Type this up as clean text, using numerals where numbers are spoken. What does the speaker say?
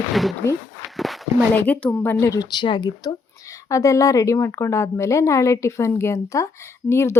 ಕುಡಿದ್ವಿ. ಮಳೆಗೆ ತುಂಬಾ ರುಚಿಯಾಗಿತ್ತು. ಅದೆಲ್ಲ ರೆಡಿ ಮಾಡ್ಕೊಂಡಾದಮೇಲೆ ನಾಳೆ ಟಿಫನ್ಗೆ ಅಂತ ನೀರು.